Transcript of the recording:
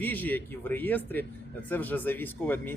Які в реєстрі, це вже за військовою.